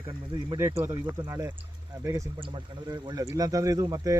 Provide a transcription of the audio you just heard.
ಕಂಡು ಬಂದು ಇಮಿಡಿಯೇಟ್ ಅಥವಾ ಇವತ್ತು ನಾಳೆ ಬೇಗ ಸಿಂಪಡಣೆ ಮಾಡ್ಕೊಂಡ್ರೆ ಒಳ್ಳೇದು. ಇಲ್ಲ ಅಂತಂದ್ರೆ ಇದು ಮತ್ತೆ.